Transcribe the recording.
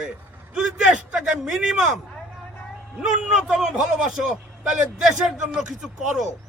যদি দেশটাকে মিনিমাম ন্যূনতম ভালোবাসো, তাহলে দেশের জন্য কিছু করো।